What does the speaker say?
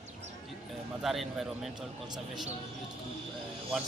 Mathare Environmental Conservation Youth Group.